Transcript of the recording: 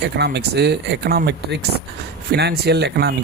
Economics, econometrics, financial economics.